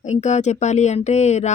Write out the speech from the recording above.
ఇంకా చెప్పాలి అంటే.